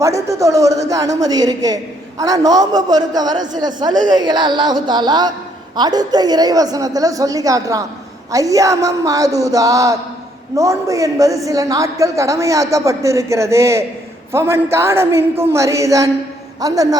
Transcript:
படுத்து தொழுகிறதுக்கு அனுமதி இருக்குது. ஆனால் நோன்பு பொறுத்தவரை சில சலுகைகளை அல்லாஹு தாலா அடுத்த இறைவசனத்தில் சொல்லி காட்டுறான். ஐயாமம் மாதூதாத், நோன்பு என்பது சில நாட்கள் கடமையாக்கப்பட்டிருக்கிறது. ஃபமன் கான மின்கும் மரீதன், அந்த